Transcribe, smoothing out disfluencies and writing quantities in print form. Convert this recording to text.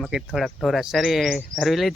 બાકી થોડાક ઢોરા સરી ધરવી લીધી.